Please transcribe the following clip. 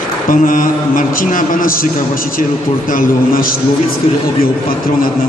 Pana Marcina Banaszczyka, właścicielu portalu Nasz Szydłowiec, który objął patronat nad